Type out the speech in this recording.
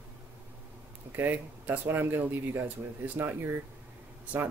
Okay? That's what I'm going to leave you guys with. It's not